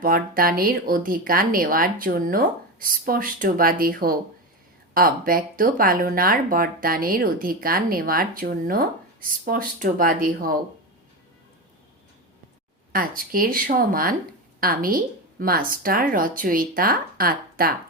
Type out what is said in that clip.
বরদানের অধিকার নেওয়ার জন্য স্পষ্টবাদী হও। অব্যক্ত পালনার বরদানের অধিকার নেওয়ার জন্য স্পষ্টবাদী হও। আজকের সমান আমি মাস্টার রচয়িতা আত্মা।